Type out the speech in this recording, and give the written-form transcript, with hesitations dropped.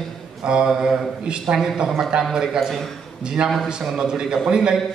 स्थानीय तहमा काम गरेका चाहिँ जिल्ला मन्त्रीसँग नजोडेका पनिलाई।